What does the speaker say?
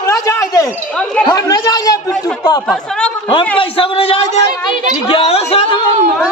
ना जाए दे, हम ना जाए दे बिट्टू पापा, हम कैसे ना जाए दे? 11 साल हम।